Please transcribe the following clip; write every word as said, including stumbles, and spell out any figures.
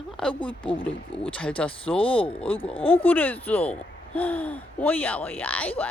아이고 이뻐, 우리 애기. 잘 잤어. 아이고, 어 그랬어. 오야 오야, 아이고.